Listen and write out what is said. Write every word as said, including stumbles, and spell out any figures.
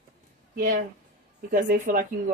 Yeah, because they feel like you.